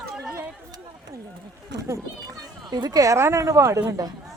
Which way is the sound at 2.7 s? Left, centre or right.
Right.